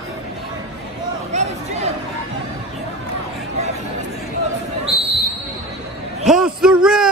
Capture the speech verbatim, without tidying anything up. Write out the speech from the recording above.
Post the rim!